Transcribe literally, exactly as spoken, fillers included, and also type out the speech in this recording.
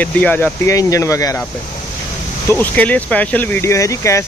आ जाती है इंजन वगैरह पे, तो उसके लिए स्पेशल वीडियो है जी। कैसे।